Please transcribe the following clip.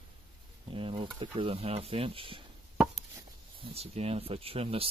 And a little thicker than half inch. Once again, if I trim this